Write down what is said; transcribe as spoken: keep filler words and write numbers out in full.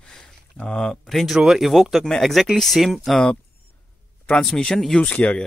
Range rover evoke तक में exactly same transmission use किया गया।